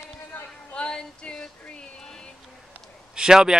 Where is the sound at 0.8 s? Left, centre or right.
Left.